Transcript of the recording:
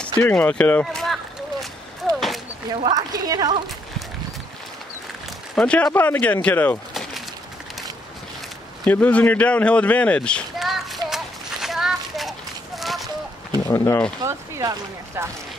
Steering well, kiddo. I'm walking it home. You're walking it home? Why don't you hop on again, kiddo? You're losing your downhill advantage. Stop it. Stop it. Stop it. No, no. Both feet on when you're stopping it.